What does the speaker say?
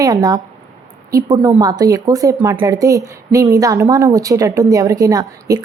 అన్నా, ఇప్పుడు నువ్వు మాతో ఎక్కువసేపు మాట్లాడితే నీ మీద అనుమానం వచ్చేటట్టుంది ఎవరికైనా.